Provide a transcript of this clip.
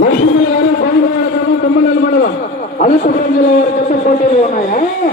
నరసింహ గారు, గోవిందవాడ గ్రామం, తుమ్మలపల్లి మండలం, అనంతపురం జిల్లా వారి జత పోటీలు ఉన్నాయి.